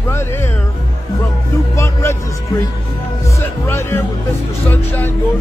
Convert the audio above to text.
Right here from DuPont Registry, sitting right here with Mr. Sunshine, yours.